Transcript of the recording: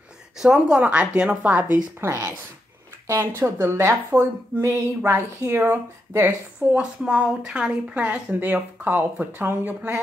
So I'm going to identify these plants. And to the left of me right here, there's four small tiny plants, and they're called Fittonia plants.